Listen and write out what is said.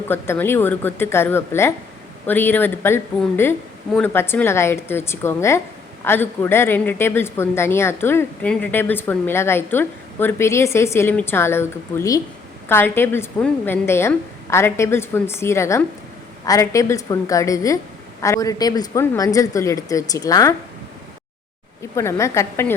கொத்தமல்லி, ஒரு கொத்து கருவேப்பிலை, ஒரு 20 பல் பூண்டு, 3 பச்சை மிளகாய் எடுத்து வச்சுக்கோங்க. அது கூட 2 டேபிள் ஸ்பூன் தனியாத்தூள், 2 டேபிள் ஸ்பூன் மிளகாய்த்தூள், ஒரு பெரிய சைஸ் எலுமிச்சம் அளவுக்கு புளி, 1/4 டேபிள் ஸ்பூன் வெந்தயம், அரை டேபிள் ஸ்பூன் சீரகம், அரை டேபிள் ஸ்பூன் கடுகு, ஒரு டேபிள் ஸ்பூன் மஞ்சள் தூள் எடுத்து வச்சுக்கலாம். இப்போ நம்ம கட் பண்ணி